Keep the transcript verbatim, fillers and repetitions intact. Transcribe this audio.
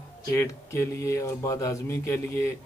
पेट के लिए और बदहज़मी के लिए।